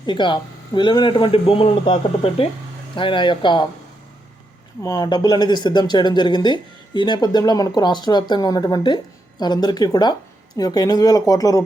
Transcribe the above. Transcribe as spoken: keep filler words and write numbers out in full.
ఇక విలువైనటువంటి భూములను తాకట్టు పెట్టి ఆయన యొక్క మా డబ్బులు అనేది సిద్ధం చేయడం జరిగింది. ఈ నేపథ్యంలో మనకు రాష్ట్ర వ్యాప్తంగా ఉన్నటువంటి వారందరికీ కూడా ఈ యొక్క ఎనిమిది వేల కోట్ల రూపాయలు.